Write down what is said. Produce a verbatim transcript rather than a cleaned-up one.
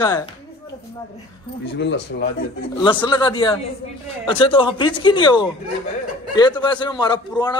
है। इसमें लहसुन ला दिया। लहसुन लगा दिया। अच्छा तो हाँ, फ्रिज की नहीं है वो। ये तो वैसे में हमारा पुराना।